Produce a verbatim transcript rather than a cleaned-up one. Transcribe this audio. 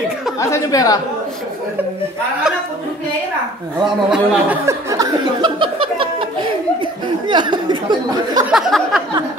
Asan yung pera? Parang ano, putol pera. Hawakan mo, hawakan mo.